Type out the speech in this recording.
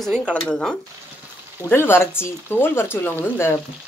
சுவையும் கலந்தது தான். உடல் வறட்சி, தோல் வறட்சி உள்ளவங்க வந்து இந்த